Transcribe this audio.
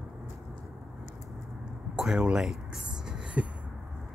Quail Lakes.